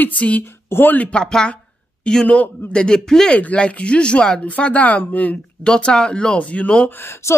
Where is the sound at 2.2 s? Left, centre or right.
Left.